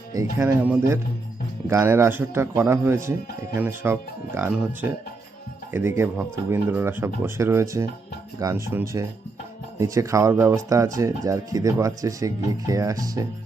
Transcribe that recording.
এইখানে আমাদের গানের আসরটা করা হয়েছে, এখানে সব গান হচ্ছে। এদিকে ভক্তবৃন্দরা সব বসে রয়েছে, গান শুনছে। নিচে খাওয়ার ব্যবস্থা আছে, যার খিদে পাচ্ছে সে গিয়ে খেয়ে আসছে।